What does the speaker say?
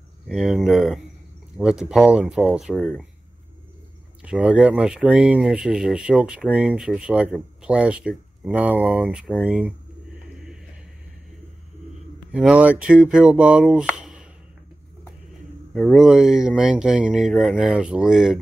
and let the pollen fall through. So I got my screen. This is a silk screen, so it's like a plastic nylon screen. And I like two pill bottles. But really, the main thing you need right now is the lid.